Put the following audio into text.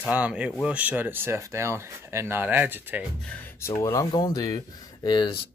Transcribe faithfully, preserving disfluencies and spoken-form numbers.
Time, it will shut itself down and not agitate. So what I'm gonna do is